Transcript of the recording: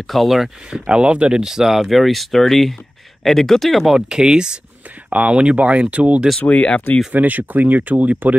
Color. I love that it's very sturdy. And the good thing about case, when you buy a tool this way, after you finish, you clean your tool, you put it